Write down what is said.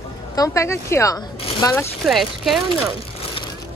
Então pega aqui, ó. Bala chiclete, quer ou não?